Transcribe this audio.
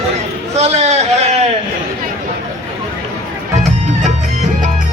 চলে।